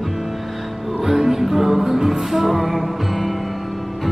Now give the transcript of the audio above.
When you broke the phone.